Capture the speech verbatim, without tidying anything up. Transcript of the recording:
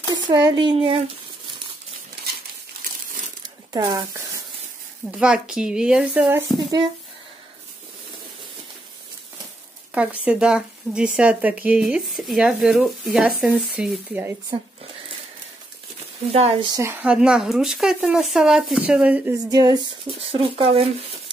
Своя линия. Так, два киви я взяла себе. Как всегда, десяток яиц. Я беру ясен свит яйца. Дальше одна грушка, это на салат еще сделать с рукколы.